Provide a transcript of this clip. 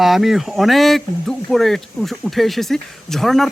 আমি অনেক উপরে উঠে এসেছি ঝর্ণার।